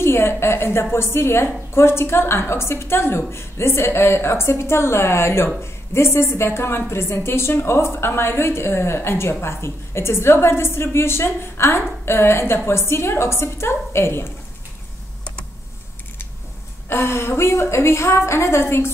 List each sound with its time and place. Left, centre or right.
0.0 s a woman's voice: left
16.9 s a woman's voice: left